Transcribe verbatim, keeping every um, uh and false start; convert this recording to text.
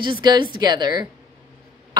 It just goes together.